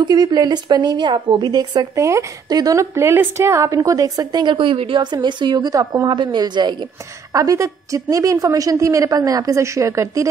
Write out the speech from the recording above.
की भी प्लेलिस्ट बनी हुई है, आप वो भी देख सकते हैं। तो ये दोनों प्लेलिस्ट है, आप इनको देख सकते हैं। अगर कोई वीडियो आपसे मिस हुई होगी तो आपको वहाँ पे मिल जाएगी। अभी तक जितनी भी इंफॉर्मेशन थी मेरे पास, मैं आपके साथ शेयर करती रही।